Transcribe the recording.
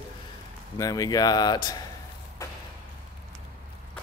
And then we got